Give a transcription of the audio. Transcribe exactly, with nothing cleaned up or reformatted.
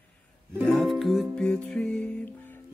Life could be a dream.